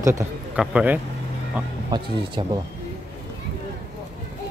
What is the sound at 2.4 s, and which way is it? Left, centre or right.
Speech, centre.